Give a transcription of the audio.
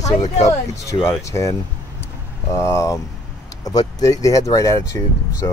So the cup gets 2 out of 10. But they had the right attitude, so.